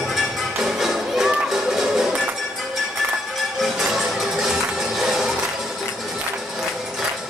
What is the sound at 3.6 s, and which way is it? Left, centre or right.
Music, centre.